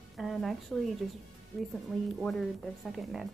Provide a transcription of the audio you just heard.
And I actually just recently ordered their second matte.